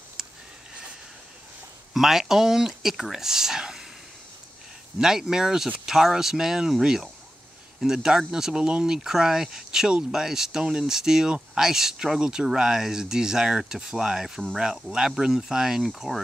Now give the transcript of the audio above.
My Own Icarus. Nightmares of Taurus man real. In the darkness of a lonely cry, chilled by stone and steel, I struggle to rise, desire to fly from labyrinthine corridors.